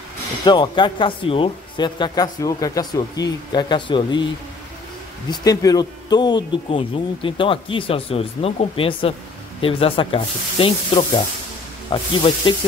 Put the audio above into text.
Então, ó, carcasseou, certo? Carcasseou, carcasseou aqui, carcasseou ali. Destemperou todo o conjunto. Então aqui, senhoras e senhores, não compensa revisar essa caixa. Tem que trocar. Aqui vai ter que ser